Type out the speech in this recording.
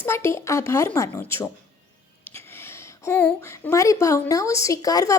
માટે આભાર માનું છું. હું મારી ભાવનાઓ સ્વીકારવા.